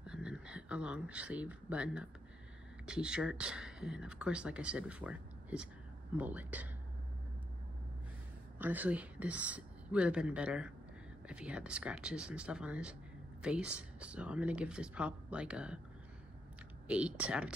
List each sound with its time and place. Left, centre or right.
0.0 s speech: centre
8.5 s speech: centre
16.8 s speech: centre